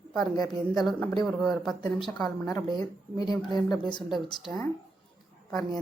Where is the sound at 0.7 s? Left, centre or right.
Centre.